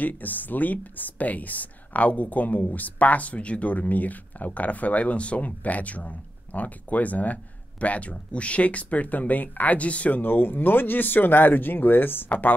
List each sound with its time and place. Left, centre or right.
0.0 s speech: left